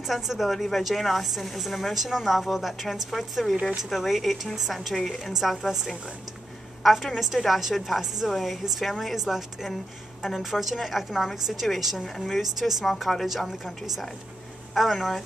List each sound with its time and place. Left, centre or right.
0.0 s a woman's voice: centre
6.8 s a woman's voice: centre